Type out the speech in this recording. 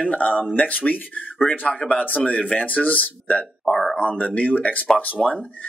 Next week, we're going to talk about some of the advances that are on the new Xbox One.